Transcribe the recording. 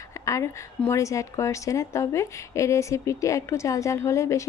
আর মরিচ অ্যাড করছি না। তবে এই রেসিপিটি একটু ঝাল ঝাল হলে বেশি।